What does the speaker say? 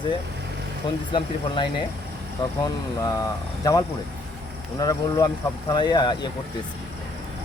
Phone দিয়েছিলাম 999-এ, তখন জামালপুরে ওনারা বললো আমি সব থানায় ইয়ে করতেছি।